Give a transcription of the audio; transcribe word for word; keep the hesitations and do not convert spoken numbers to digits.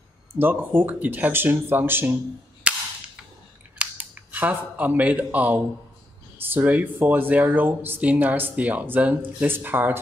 Lock hook detection function. Half are made of three four zero stainless steel, then this part.